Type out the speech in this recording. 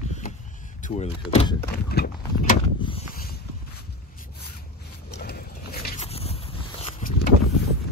Too early for this shit.